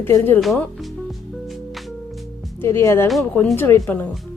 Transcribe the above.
தெரிஞ்சிருக்கும், தெரியாதாங்க கொஞ்சம் வெயிட் பண்ணுங்க.